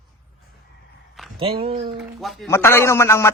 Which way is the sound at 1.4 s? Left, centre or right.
Right.